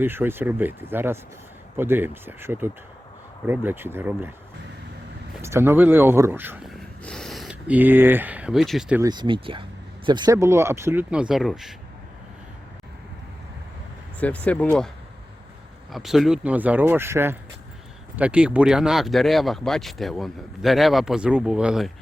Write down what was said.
Щось робити. Зараз подивимося, що тут роблять чи не роблять. Встановили огорожу і вичистили сміття. Це все було абсолютно заросше. Це все було абсолютно заросше. В таких бур'янах, деревах, бачите, вон, дерева позрубували.